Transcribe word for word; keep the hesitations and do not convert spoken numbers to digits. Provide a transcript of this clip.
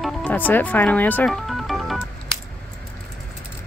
That's it? Final answer? Yeah.